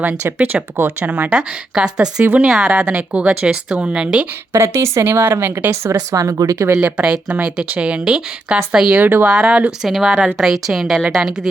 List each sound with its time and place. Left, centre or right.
0.3 s a woman's voice: right
2.5 s speech: centre
4.5 s speech: right
6.8 s a woman's voice: centre